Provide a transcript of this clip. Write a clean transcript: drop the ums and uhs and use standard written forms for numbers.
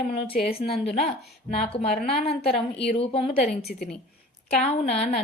చేసినందున నాకు మరణానంతరం ఈ రూపము ధరించి తిని. కావున.